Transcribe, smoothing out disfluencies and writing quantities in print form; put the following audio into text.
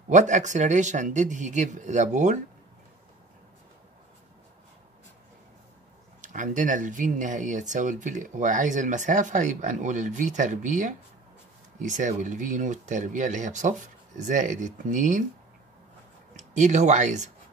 What acceleration did he give the ball؟ عندنا ال V النهائية تساوي ال V، هو عايز المسافة، يبقى نقول ال V تربيع يساوي ال V naught تربيع اللي هي بصفر زائد 2، إيه اللي هو عايزها؟